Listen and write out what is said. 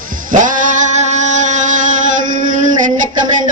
రెండెక్కం రెండు.